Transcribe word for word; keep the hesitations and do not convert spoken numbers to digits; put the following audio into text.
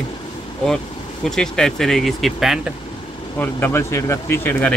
और कुछ इस टाइप से रहेगी इसकी पैंट, और डबल शेड का थ्री शेड का।